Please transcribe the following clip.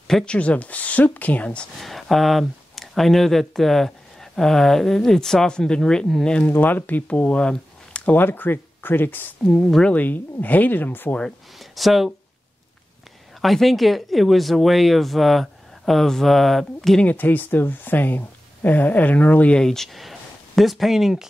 Pictures of soup cans. I know that it's often been written, and a lot of people, a lot of critics really hated him for it. So I think it was a way of getting a taste of fame at an early age. This painting